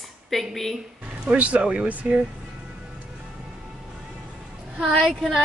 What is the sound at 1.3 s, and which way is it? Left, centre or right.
Speech, right.